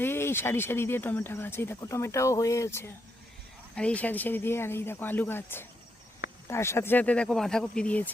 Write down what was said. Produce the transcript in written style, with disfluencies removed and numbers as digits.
এই সারি সারি দিয়ে টমেটো গাছ, এই দেখো টমেটোও হয়েছে। আর এই সারি সারি দিয়ে, আর এই দেখো আলু গাছ, তার সাথে সাথে দেখো বাঁধাকপি দিয়েছি।